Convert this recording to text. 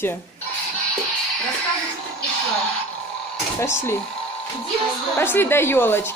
Рассказывай, что ты пришла. Пошли. Иди. Пошли до елочки.